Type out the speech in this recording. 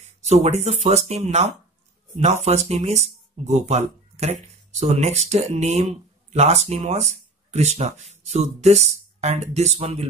So what is the first name now? Now first name is Gopal, correct? So next name, last name was Krishna. So this and this one will